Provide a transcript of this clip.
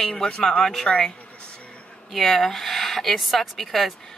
With my entree. Yeah, it sucks because